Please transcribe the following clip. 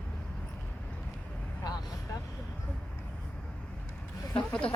Грамота.